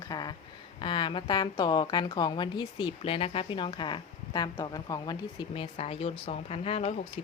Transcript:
ค่ะ มาตามต่อกันของวันที่ 10 เลยนะคะ พี่น้องค่ะ ตามต่อกันของวันที่ 10 เมษายน